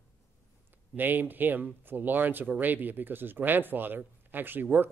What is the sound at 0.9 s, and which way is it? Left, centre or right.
Speech, right.